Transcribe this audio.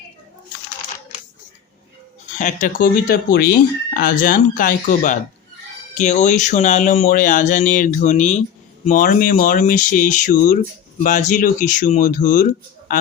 একটা কবিতা পড়ি, আজান কায়কোবাদ। কে ওই শোনালো মোরে আজানের ধ্বনি, মর্মে মর্মে সেই সুর বাজিল কি সুমধুর।